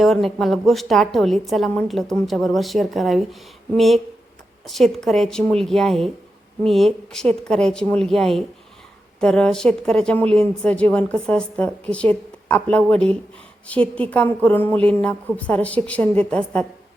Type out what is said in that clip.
एक मला गोष्ट आठवली, चला म्हटलं तुमच्याबरोबर शेअर करावी. मी एक शेतकऱ्याची मुलगी आहे. मी एक शेतकऱ्याची मुलगी आहे. तर शेतकऱ्याच्या मुलींचं जीवन कसं असतं की आपला वडील शेतीकाम करून मुलींना खूप सारं शिक्षण देत असतात.